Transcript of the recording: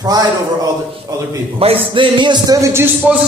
Pride over other people. Mas Neemias teve disposição.